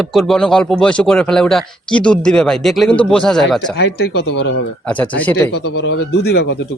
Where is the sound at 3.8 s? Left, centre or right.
Left.